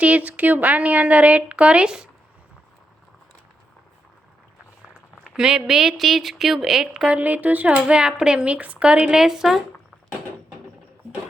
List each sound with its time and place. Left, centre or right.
0.0 s speech: right
5.3 s speech: centre
7.2 s speech: right; by 9.6 s centre